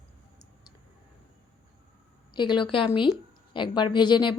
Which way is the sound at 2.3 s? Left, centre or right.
Centre.